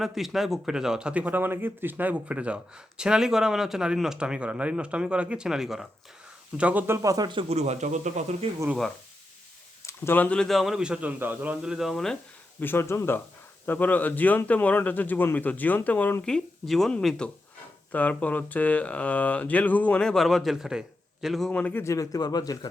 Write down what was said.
তৃষ্ণায় বুক ফেটে যাওয়া। ছাতি ফাটা মানে কি? তৃষ্ণায় বুক ফেটে যাওয়া। ছেনালি করা মানে হচ্ছে নারীর নষ্টামি করা। নারীর নষ্টামি করা কি? ছেনালি করা। জগদ্দল পাথর হচ্ছে গুরুভার। জগদ্দল পাথর কি? গুরুভার। জলাঞ্জলি দেওয়া মানে বিসর্জন দেওয়া। জলাঞ্জলি দেওয়া মানে বিসর্জন দেওয়া। তারপর জিয়ন্তে মরণ হচ্ছে জীবন মৃত। জিয়ন্তে মরণ কি? জীবন মৃত। তারপর হচ্ছে জেল ঘুঘু মানে বারবার জেল খাটে। জেল ঘুঘু মানে কি? যে ব্যক্তি বারবার জেল খাটে।